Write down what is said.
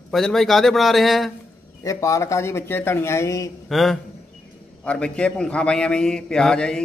भजन भाई काहदे बना रहे हैं? ये पालक आ जी, बच्चे धनिया जी। हाँ। और बच्चे भूखा पाइयां में जी, प्याज है जी।